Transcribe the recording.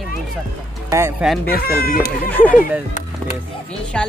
भूल सकता। Fan base चल रही है भाईजान, फैन बेस। इंशाल्लाह।